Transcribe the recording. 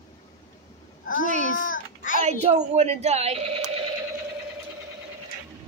Please, I don't want to die.